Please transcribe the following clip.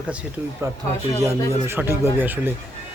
কাছে এটুকুই প্রার্থনা করি যে আমি যেন সঠিকভাবে আসলে।